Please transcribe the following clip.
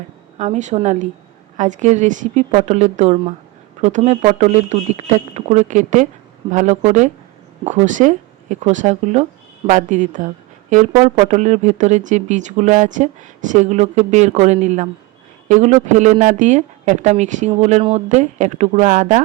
আমি সোনালি। আজকের রেসিপি পটলের দোরমা। প্রথমে পটলের দুদিকটা একটু করে কেটে ভালো করে ঘষে এই খোসাগুলো বাদ দিয়ে দিতে হবে। এরপর পটলের ভেতরে যে বীজগুলো আছে সেগুলোকে বের করে নিলাম। এগুলো ফেলে না দিয়ে একটা মিক্সিং বোলের মধ্যে এক টুকরো আদা।